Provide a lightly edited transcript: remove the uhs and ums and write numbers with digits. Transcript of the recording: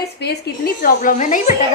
Space की इतनी problem है, नहीं बेटा।